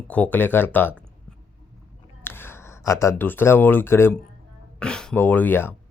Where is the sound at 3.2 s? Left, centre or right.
Left.